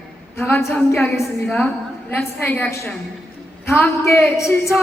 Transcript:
다 같이 함께 하겠습니다. Let's take action. 다 함께 실천.